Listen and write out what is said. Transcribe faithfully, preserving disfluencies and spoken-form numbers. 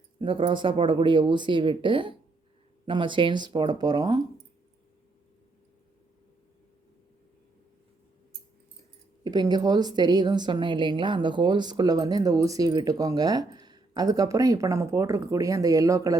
இந்த க்ராஸாக போடக்கூடிய ஊசியை விட்டு நம்ம செயின்ஸ் போட போகிறோம். இப்போ இங்கே ஹோல்ஸ் தெரியுதுன்னு சொன்னேன் இல்லைங்களா, அந்த ஹோல்ஸ்குள்ளே வந்து இந்த ஊசியை விட்டுக்கோங்க. அதுக்கப்புறம் இப்போ நம்ம போட்டிருக்கக்கூடிய அந்த எல்லோ கலர்.